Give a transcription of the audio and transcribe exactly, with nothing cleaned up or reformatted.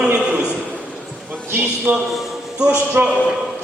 Шановні друзі, от дійсно, то, що